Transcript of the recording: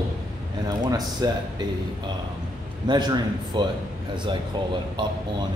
And I want to set a measuring foot, as I call it, up on